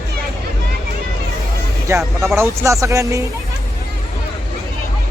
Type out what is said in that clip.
घ्या पटापटा उचला सगळ्यांनी.